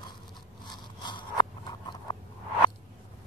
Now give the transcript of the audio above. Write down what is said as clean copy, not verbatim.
(no speech)